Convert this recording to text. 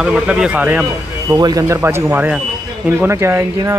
मतलब ये खा रहे हैं बोगल के अंदर पाजी घुमा रहे हैं इनको ना, क्या है इनकी ना।